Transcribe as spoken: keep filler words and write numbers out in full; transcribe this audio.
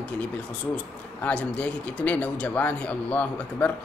के लिए बिलखुसूस। आज हम देखें कितने नौजवान हैं, अल्लाह अकबर।